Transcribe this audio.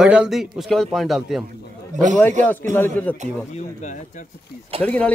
डाल दी, उसके बाद पानी डालते हैं हम। और दवाई क्या उसकी नाली चढ़ जाती है, वो चढ़ गई नाली।